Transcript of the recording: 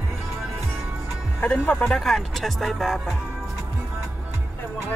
Ade ni papa da kha ndi testa ibaba.